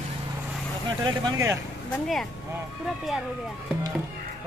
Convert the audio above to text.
अपना टॉयलेट बन गया। बन गया? हाँ। पूरा तैयार हो गया। हाँ।